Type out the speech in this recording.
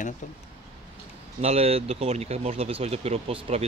No to... No ale do komornika można wysłać dopiero po sprawie